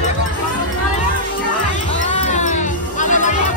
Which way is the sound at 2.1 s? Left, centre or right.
Left.